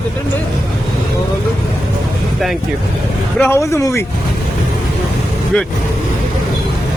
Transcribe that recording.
Thank you, bro. How was the movie? Good.